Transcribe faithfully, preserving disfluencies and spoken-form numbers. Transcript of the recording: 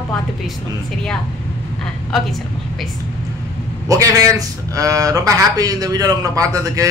பார்த்து பேசணும், சரியா? ஓகே சரிம்மா, பேசு. ஓகே ஃப்ரெண்ட்ஸ், ரொம்ப ஹாப்பி இந்த வீடியோவில் உங்களை பார்த்ததுக்கு.